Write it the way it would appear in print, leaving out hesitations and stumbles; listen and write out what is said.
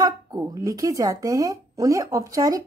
को लिखे जाते हैं उन्हें औपचारिक।